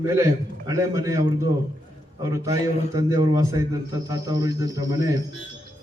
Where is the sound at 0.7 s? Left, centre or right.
Centre.